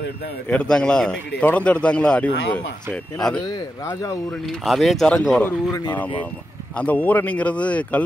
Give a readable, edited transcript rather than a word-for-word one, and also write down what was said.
எடுத்தாங்களா? தொடர்ந்து எடுத்தாங்களா அடி வம்பு? சரி, அது ராஜா ஊரணி, அதே சரங்கு வரும். ஊரணி. ஆமாம் ஆமாம். அந்த ஊரணிங்கிறது கல்.